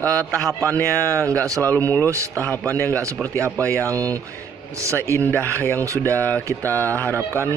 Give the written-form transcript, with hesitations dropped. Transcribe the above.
Tahapannya nggak selalu mulus, tahapannya nggak seperti apa yang seindah yang sudah kita harapkan.